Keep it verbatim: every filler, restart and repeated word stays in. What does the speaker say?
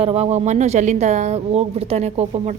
ಅವಾಗ ಮನೋಜ್ ಅಲ್ಲಿಂದ ಹೋಗ್ಬಿಡ್ತಾನೆ ಕೋಪ ಮಾಡ್ಕೊಂಡು.